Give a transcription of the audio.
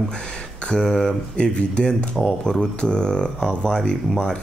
Că evident au apărut avarii mari.